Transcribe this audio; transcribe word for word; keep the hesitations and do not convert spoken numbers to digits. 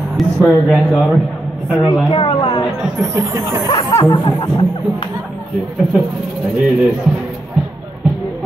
This is for your granddaughter, Caroline. Caroline. Perfect. Thank you. And here it is.